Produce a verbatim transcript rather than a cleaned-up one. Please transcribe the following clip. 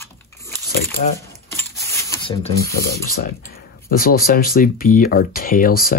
Just like that. Same thing for the other side. This will essentially be our tail section.